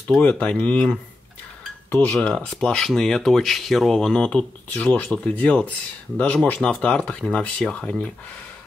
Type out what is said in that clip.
Стоят они тоже сплошные, это очень херово, но тут тяжело что-то делать. Даже, может, на автоартах не на всех они.